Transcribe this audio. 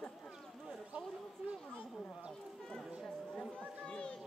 どうやら香りの強いものの方が。